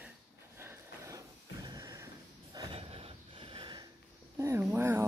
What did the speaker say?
Oh, wow.